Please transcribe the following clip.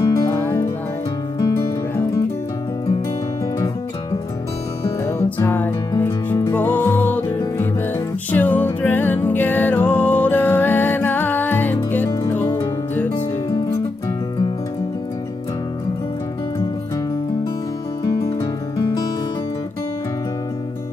my life around you. Well, time makes you bolder, even children get older, and I'm getting older too.